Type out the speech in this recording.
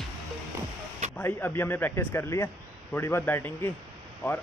भाई अभी हमने प्रैक्टिस कर ली है थोड़ी बहुत बैटिंग की, और।